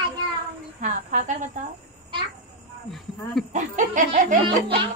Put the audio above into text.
हाँ, खाकर बताओ।